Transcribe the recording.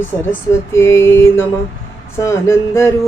സരസ്വത്യൈ നമ. സാനന്ദരൂ.